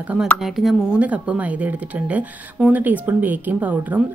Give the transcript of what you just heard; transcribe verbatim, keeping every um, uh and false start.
അതിനായിട്ട് ഞാൻ മൂന്ന് കപ്പ് മൈദ എടുത്തിട്ടുണ്ട്. മൂന്ന് ടീസ്പൂൺ ബേക്കിംഗ് പൗഡറും.